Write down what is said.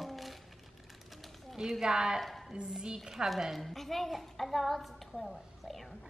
You got Z Kevin. I think that was a toilet cleaner.